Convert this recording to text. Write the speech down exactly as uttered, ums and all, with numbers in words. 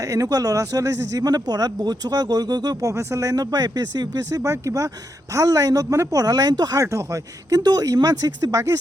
এনেকুৱা ল'ৰা ছোৱালী আছে যি মানে পঢ়াত বহুত চোকা, গৈ গৈ গৈ প্ৰফেচাৰ লাইনত বা A P S C, U P S C বা কিবা ভাল লাইনত, মানে পঢ়া লাইনটো সাৰ্থক হয়। কিন্তু ইমান ছিক্সটি বাকী।